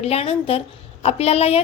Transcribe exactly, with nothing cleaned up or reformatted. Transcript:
सोडल्यानंतर आपल्याला या.